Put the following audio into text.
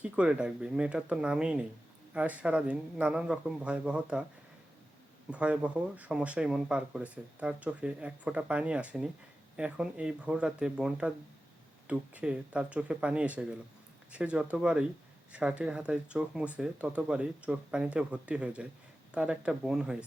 কী করে ডাকবে? মেয়েটার তো নামই নেই। আজ সারাদিন নানান রকম ভয়াবহ সমস্যা ইমন পার করেছে। তার চোখে এক ফোঁটা পানি আসেনি। এখন এই ভোর রাতে বোনটার দুঃখে তার চোখে পানি এসে গেল। সে যতবারই শার্টের হাতায় চোখ মুছে ততবারই চোখ পানিতে ভর্তি হয়ে যায়। তার একটা বোন হয়েছে।